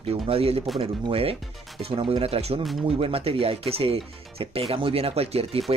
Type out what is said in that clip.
De 1 a 10 le puedo poner un 9. Es una muy buena tracción, un muy buen material que se pega muy bien a cualquier tipo de